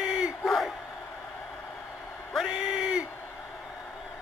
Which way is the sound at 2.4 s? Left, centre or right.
Centre.